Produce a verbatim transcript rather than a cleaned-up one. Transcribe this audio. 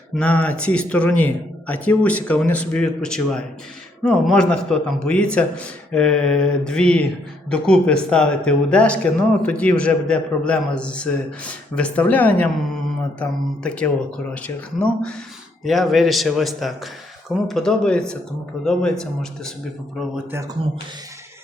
На цій стороні, а ті вусика, вони собі відпочивають. Ну, можна, хто там боїться, е, дві докупи ставити удешки, ну тоді вже буде проблема з виставлянням, там таке о, коротше. Ну, я вирішив ось так. Кому подобається, тому подобається, можете собі попробувати, а кому.